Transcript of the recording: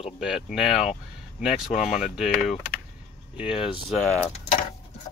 Little bit. Now, next what I'm going to do is